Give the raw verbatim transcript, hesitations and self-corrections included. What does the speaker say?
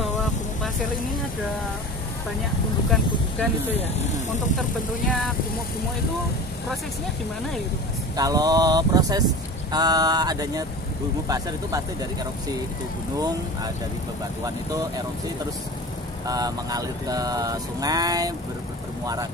Bahwa gumuk pasir ini ada banyak gundukan-gundukan itu ya. Hmm. Untuk terbentuknya gumuk-gumuk itu prosesnya gimana ya itu, Mas? Kalau proses uh, adanya gumuk pasir itu pasti dari erupsi itu gunung, uh, dari bebatuan itu erupsi terus uh, mengalir ke sungai, ber, ber, bermuara.